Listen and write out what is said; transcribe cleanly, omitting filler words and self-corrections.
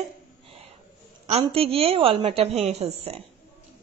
আনতে গিয়ে ওয়ালমারটা ভেঙে ফেলছে।